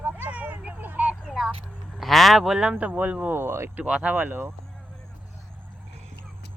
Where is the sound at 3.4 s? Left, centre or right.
Right.